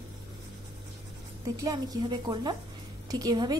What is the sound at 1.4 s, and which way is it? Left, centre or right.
A woman's voice, centre.